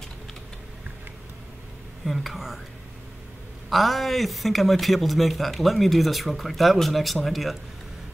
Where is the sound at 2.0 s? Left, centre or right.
Centre.